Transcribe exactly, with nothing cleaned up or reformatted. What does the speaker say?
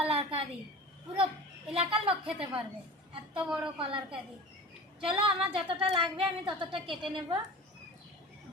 কলার কাঁদি পুরো এলাকার লোক খেতে পারবে, এত বড় কলার কাঁদি। চলো, আমার যতটা লাগবে আমি ততটা কেটে নেব।